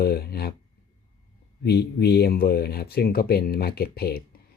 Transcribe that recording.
นะครับ VMware นะครับ ซึ่งก็เป็น Marketplace